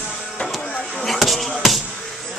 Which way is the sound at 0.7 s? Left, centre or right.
Centre.